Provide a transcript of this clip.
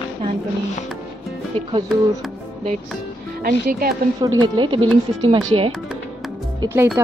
लहानपणी हे खजूर, डेट्स आणि जे काय आपण फ्रूट घेतले ते बिलिंग सिस्टीम अशी आहे. इथल्या इथं.